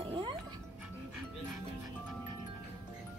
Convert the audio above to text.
Yeah.